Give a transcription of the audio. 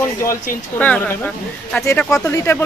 জল চেঞ্জ করে ভরে নেবেন। আচ্ছা, এটা কত লিটার?